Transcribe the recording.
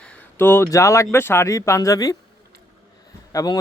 তো যা লাগবে শাড়ি, পাঞ্জাবি এবং।